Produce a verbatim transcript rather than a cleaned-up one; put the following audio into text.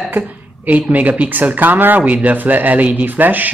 eight megapixel camera with the L E D flash.